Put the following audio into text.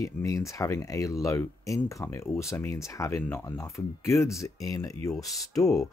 means having a low income. It also means having not enough goods in your store.